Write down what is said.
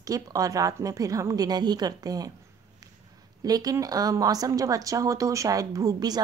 Skip और रात में फिर हम डिनर ही करते हैं। लेकिन मौसम जब अच्छा हो तो शायद भूख भी।